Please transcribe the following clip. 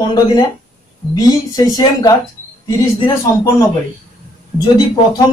15 দিনে, বি সেই সেম কাজ 30 দিনে সম্পন্ন করে। যদি প্রথম